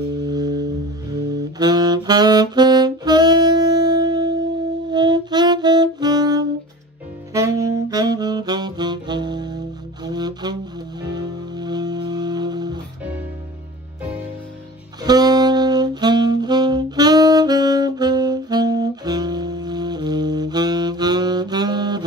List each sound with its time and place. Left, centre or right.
0.2 s music: centre
1.1 s saxophone: centre
10.0 s music: centre
15.0 s saxophone: centre